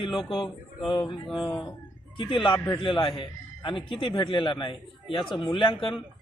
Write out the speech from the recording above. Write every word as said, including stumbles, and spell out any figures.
लोक किती लाभ भेटलेला आहे आणि किती भेटलेला नाही याचं मूल्यांकन.